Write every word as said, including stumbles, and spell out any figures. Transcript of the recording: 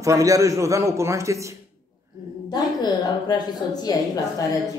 Familia Râșnoveanu o cunoașteți? Dacă a lucrat și soția aici la starea.